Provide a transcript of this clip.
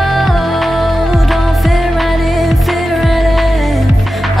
Oh, don't fit right in, fit right in.